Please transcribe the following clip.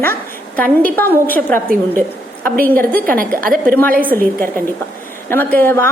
கண்டிப்பா மோட்ச பிராப்தி உண்டு அப்படிங்கிறது கணக்கு. அதை பெருமாளே சொல்லியிருக்கார். கண்டிப்பா நமக்கு.